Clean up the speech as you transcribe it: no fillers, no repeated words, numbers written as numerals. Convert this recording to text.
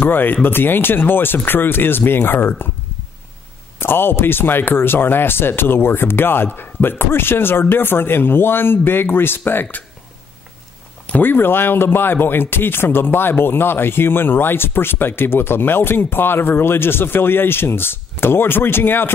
Great, but the ancient voice of truth is being heard. All peacemakers are an asset to the work of God, but Christians are different in one big respect. We rely on the Bible and teach from the Bible, not a human rights perspective with a melting pot of religious affiliations. The Lord's reaching out to